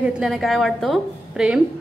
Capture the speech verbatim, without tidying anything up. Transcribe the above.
घेतल्याने काय वाढतं? प्रेम.